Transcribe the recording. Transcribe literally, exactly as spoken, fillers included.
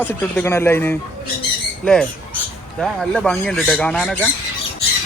ഇട്ടെടുത്തിക്കണല്ലേ അതിന്, അല്ലേ? ഇതാ നല്ല ഭംഗിയുണ്ട് കേട്ടോ കാണാനൊക്കെ.